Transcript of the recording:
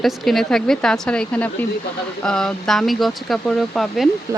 স্ক্রিনে থাকবে। তাছাড়া এখানে আপনি দামি গজ কাপড়ও পাবেন।